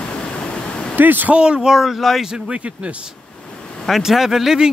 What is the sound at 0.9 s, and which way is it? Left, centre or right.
Speech, right.